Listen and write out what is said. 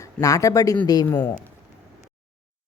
నాటబడిందేమో.